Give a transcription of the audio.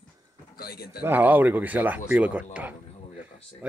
Vähän aurinkokin siellä pilkottaa.